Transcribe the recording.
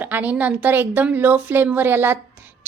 आणि नंतर एकदम लो फ्लेमवर याला.